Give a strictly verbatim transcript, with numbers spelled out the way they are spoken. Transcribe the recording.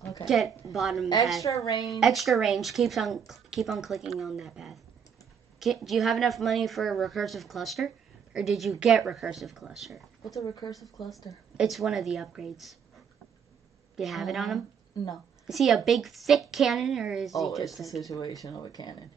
Okay. Get bottom path. Extra range. Extra range. Keeps on keep on clicking on that path. Can, do you have enough money for a recursive cluster? Or did you get recursive cluster? What's a recursive cluster? It's one of the upgrades. Do you have it on him? No. Is he a big, thick cannon, or is he just Oh, it's a like... situation of a cannon.